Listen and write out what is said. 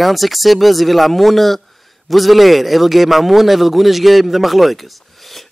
גאנצע כתובה, זי וויל א מנה, וואס וויל ער? ער וויל געבן א מנה, ער וויל גארנישט געבן, די מחלוקת.